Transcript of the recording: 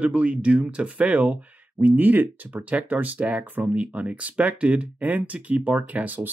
Inevitably doomed to fail, we need it to protect our stack from the unexpected and to keep our castle